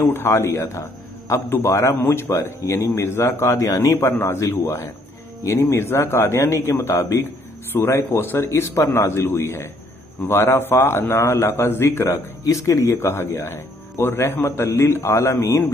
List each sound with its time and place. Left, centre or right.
0.1 s a man's voice: left
2.9 s a man's voice: left
3.9 s a man's voice: left